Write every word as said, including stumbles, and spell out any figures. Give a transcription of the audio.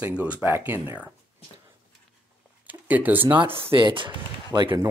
Thing goes back in there. It does not fit like a